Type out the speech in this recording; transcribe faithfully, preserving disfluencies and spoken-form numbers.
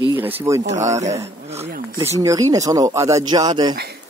Si può entrare. Ora vediamo, ora vediamo. Le signorine sono adagiate.